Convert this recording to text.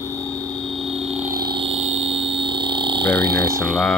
Very nice and loud.